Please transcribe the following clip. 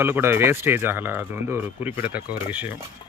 கூட வேஸ்டேஜ் ஆகலை. அது வந்து ஒரு குறிப்பிடத்தக்க ஒரு விஷயம்.